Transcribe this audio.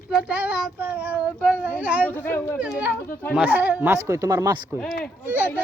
মাছ মাছ কই তোমার? মাছ কই?